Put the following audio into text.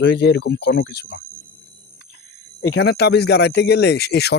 হয়ে যায় এরকম কোনো কিছু না। এখানে তাবিজ গাড়াইতে গেলে এই।